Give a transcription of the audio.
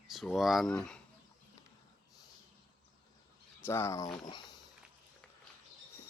ส่วน เจ้า